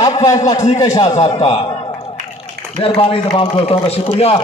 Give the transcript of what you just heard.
अब फैसला ठीक है शाह साहब का। मेहरबानी तमाम दोस्तों का शुक्रिया।